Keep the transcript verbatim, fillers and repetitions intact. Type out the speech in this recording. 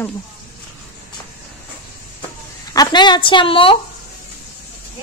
আপনার আছে আম্মু?